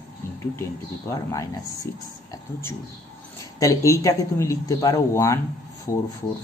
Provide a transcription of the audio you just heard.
Into 10 to the power minus 6 এত joule. তাহলে এইটাকে তুমি লিখতে পারো 144।